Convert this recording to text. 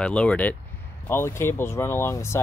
I lowered it. All the cables run along the side.